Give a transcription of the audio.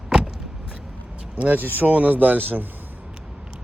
Значить, що у нас далі?